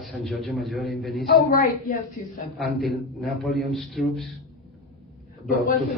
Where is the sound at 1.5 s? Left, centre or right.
Left.